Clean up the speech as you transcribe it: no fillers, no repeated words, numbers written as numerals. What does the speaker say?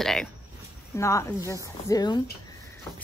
Today, not just Zoom.